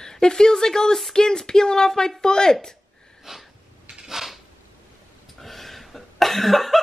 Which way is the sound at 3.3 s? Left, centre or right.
Centre.